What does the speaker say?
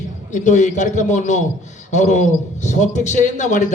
ಇಂದು ಈ ಕಾರ್ಯಕ್ರಮವನ್ನು ಅವರು ಸ್ವಪೇಕ್ಷೆಯಿಂದ ಮಾಡಿದ್ದಾರೆ.